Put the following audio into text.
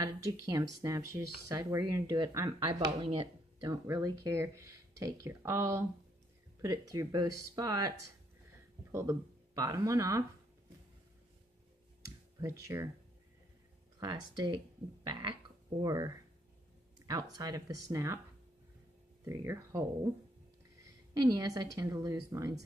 How to do KAMSNAPs. You just decide where you're going to do it. I'm eyeballing it. Don't really care. Take your awl, put it through both spots, pull the bottom one off, put your plastic back or outside of the snap through your hole. And yes, I tend to lose mine.